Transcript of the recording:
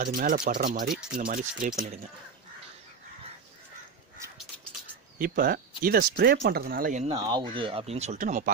அது மேலே படுற மாதிரி இந்த மாதிரி ஸ்ப்ரே பண்ணிடுங்க. இப்போ இதை ஸ்ப்ரே பண்ணுறதுனால என்ன ஆகுது அப்படின்னு சொல்லிட்டு நம்ம